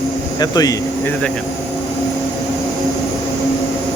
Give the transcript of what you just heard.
এতই। এই যে দেখেন।